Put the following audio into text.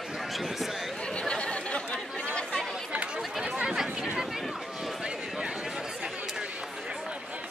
She was saying.